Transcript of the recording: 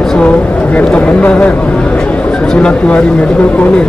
100 bed का बन रहा है। Sushila Tiwari medical college.